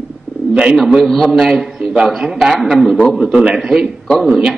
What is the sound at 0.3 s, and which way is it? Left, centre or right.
Bird, left.